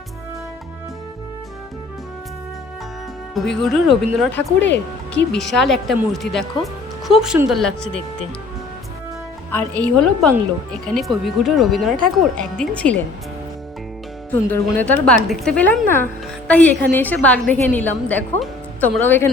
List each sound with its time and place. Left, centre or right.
3.3 s speech: centre
4.6 s speech: left
5.3 s speech: centre
9.5 s speech: centre
14.5 s a woman's voice: centre